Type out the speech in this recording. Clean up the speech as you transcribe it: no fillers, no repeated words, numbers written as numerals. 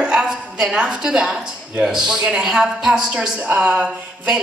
Then after that, Yes. we're going to have Pastors.